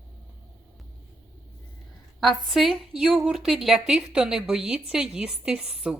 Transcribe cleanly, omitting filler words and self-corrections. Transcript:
А це йогурти для тих, хто не боїться їсти суп.